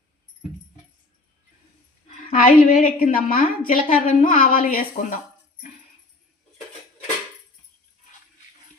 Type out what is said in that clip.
Oil వేడెక్కిందమ్మా, జీలకర్రను ఆవాలు వేసుకుందాం.